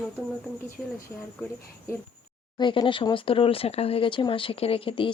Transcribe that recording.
নতুন নতুন কিছু এলে শেয়ার করি। এখানে সমস্ত রোল সেঁকা হয়ে গেছে, মা সেঁকে রেখে দিয়ে।